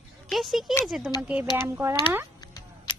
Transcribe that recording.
কে শিখিয়েছে তোমাকে এই ব্যায়াম করা?